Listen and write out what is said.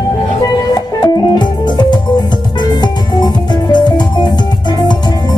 (no speech)